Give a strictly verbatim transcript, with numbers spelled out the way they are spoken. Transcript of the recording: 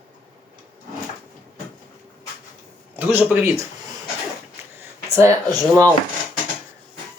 Друже, привіт! Це журнал.